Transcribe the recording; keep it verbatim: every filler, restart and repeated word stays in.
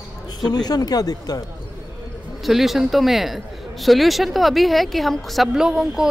Solution क्या दिखता है आपको? सोल्यूशन तो मैं सोल्यूशन तो अभी है कि हम सब लोगों को।